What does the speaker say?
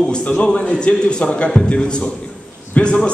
Установлений тільки в 45%. Без